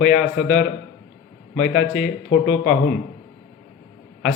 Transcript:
कृपया सदर मैताचे फोटो पाहून.